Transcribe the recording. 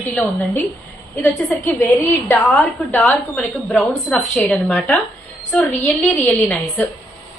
లో ఉందండి. ఇది వచ్చేసరికి very dark dark మనకి brown snuff shade అనమాట. So really really nice.